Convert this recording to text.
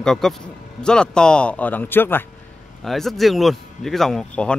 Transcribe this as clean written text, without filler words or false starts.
Cao cấp rất là to ở đằng trước này. Đấy, rất riêng luôn những cái dòng của Honda.